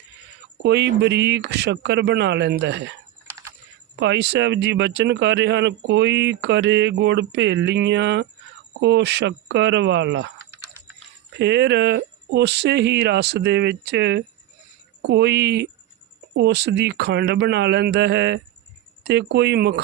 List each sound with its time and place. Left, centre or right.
0.6 s speech: right
4.0 s speech: right
11.3 s speech: right